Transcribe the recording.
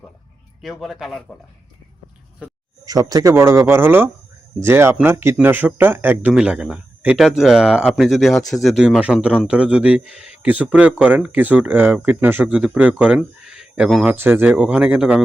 কলা, কেউ বলে কালার কলা। সব থেকে বড় ব্যাপার হলো যে আপনার কীটনাশকটা একদমই লাগে না। এটা আপনি যদি হচ্ছে যে 2 মাস অন্তর অন্তর যদি কিছু প্রয়োগ করেন, কিছু কীটনাশক যদি প্রয়োগ করেন, এবং হচ্ছে যে ওখানে কিন্তু আমি।